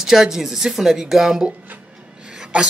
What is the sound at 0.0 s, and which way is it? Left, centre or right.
A woman's voice, centre.